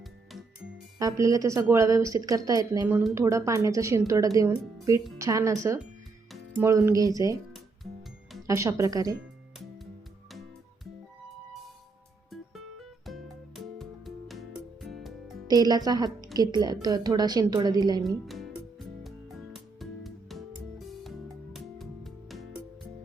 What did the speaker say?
आपल्याला त्याचा गोळा व्यवस्थित करता येत नाही, म्हणून थोडा पाण्याचा शिंतोडा देऊन पीठ छान असं मळून घ्यायचं आहे अशा प्रकारे. तेलाचा हात घेतला तर थोडा शिंतोडा दिला आहे मी.